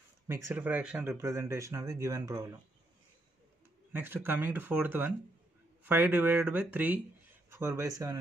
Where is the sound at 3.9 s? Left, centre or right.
Centre.